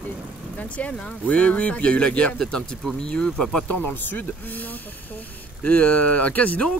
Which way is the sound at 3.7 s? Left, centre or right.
Left.